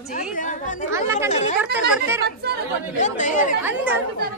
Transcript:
ಅಲ್ಲ ಕಂಡಿನಿ ಕೊಡ್ತಾರೆ ಕೊಡ್ತಾರೆ. ಅಂದ.